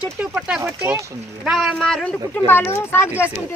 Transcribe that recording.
చెట్టు పుట్ట కొట్టి మా రెండు కుటుంబాలు సాగు చేసుకుంటూ.